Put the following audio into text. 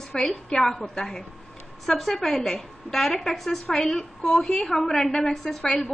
File क्या होता है। सबसे पहले direct access file को ही हम random access file.